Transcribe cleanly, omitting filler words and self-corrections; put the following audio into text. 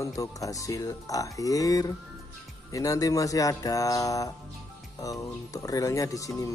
Untuk hasil akhir ini nanti masih ada untuk relnya di sini.